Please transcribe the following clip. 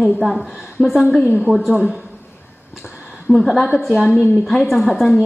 Thei tan. Masang kahinkho chu mun khat a kache a min mithai chang khat chang ni.